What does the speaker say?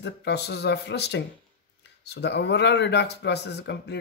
The process of rusting. So the overall redox process is complete.